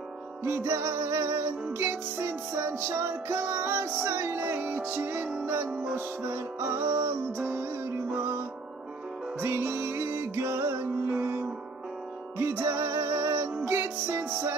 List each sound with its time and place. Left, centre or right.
0.4 s music: right
5.9 s music: right
9.4 s music: right